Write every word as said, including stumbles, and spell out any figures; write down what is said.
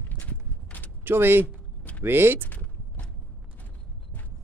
Joey, wait.